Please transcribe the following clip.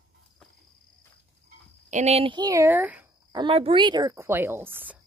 And in here are my breeder quails.